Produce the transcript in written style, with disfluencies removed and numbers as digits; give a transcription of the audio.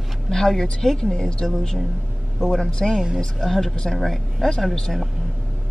How you're taking it is delusion, but what I'm saying is 100% right. That's understandable.